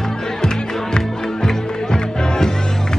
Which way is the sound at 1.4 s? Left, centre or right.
Left.